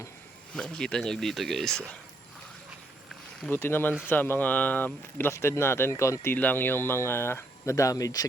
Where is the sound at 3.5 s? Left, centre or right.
Left.